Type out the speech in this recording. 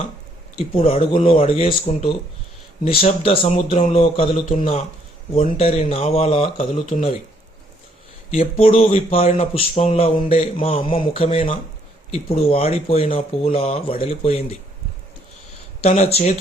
ఇప్పుడు అడుగుల్లో అడుగేసుకుంటూ నిశ్శబ్ద సముద్రంలో కదులుతున్న ఒంటరి నావాలా కదులుతున్నవి. ఎప్పుడూ విప్పారిన పుష్పంలా ఉండే మా అమ్మ ముఖమేనా ఇప్పుడు వాడిపోయిన పువ్వులా వడలిపోయింది. తన చేతు.